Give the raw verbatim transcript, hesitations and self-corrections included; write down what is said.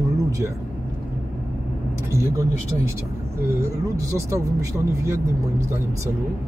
Ludzie i jego nieszczęściach. Lud został wymyślony w jednym moim zdaniem celu.